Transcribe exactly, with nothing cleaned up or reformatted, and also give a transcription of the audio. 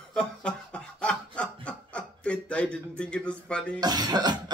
I bet they didn't think it was funny.